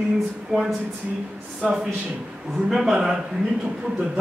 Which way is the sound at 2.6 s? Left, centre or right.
Centre.